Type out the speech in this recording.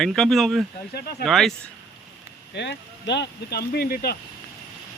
Line കമ്പി നോക്ക് guys. ഇത് കമ്പി ഉണ്ട് കേട്ടോ.